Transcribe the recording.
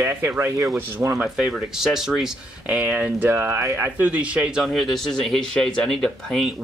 Jacket right here, which is one of my favorite accessories, and I threw these shades on here. This isn't his shades. I need to paint